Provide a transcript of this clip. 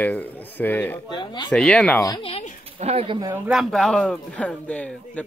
Se llena, ¿va? Ay, que me da un gran pedazo de.